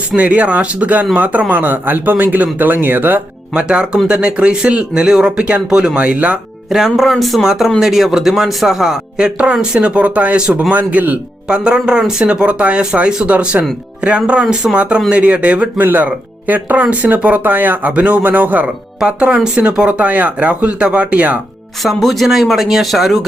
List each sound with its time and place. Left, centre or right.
0.2 s a man's voice: right
3.5 s speech: centre
6.7 s a man's voice: centre
9.1 s a man's voice: centre
11.4 s speech: centre
15.8 s a man's voice: right
18.9 s speech: centre
21.8 s speech: centre